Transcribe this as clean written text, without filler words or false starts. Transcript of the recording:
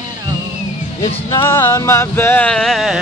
It's not my bed.